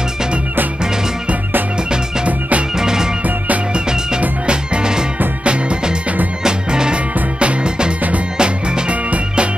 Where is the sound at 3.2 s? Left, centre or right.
Right.